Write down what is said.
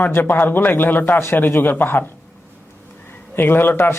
যে পাহাড়গুলো, এগুলো হলো টারশিয়ারি যুগের পাহাড়, এগুলো হলো।